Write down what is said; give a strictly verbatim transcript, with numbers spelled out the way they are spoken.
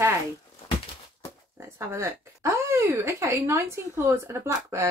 Okay, let's have a look. Oh, okay, nineteen Claws and a Blackbird.